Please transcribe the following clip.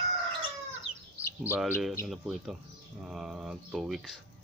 Bale, ano na po ito, 2 weeks.